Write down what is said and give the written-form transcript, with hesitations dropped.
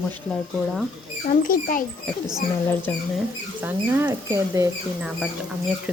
মশলার গুঁড়া একটু স্মেলের জন্য। জানি না কে দেয় কি না, বাট আমি একটু।